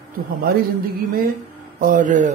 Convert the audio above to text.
तो हमारी ज़िंदगी में और।